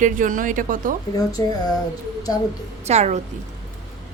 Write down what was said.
এর জন্য এটা কত? এটা হচ্ছে 4 রতি। 4 রতি।